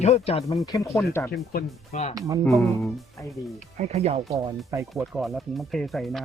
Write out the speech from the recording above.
เยอะจัดมันเข้มข้นจัด เข้มข้นมาก มันต้อง ให้ดี ให้เขย่าก่อนใส่ขวดก่อนแล้วถึงมาเทใส่น้ำ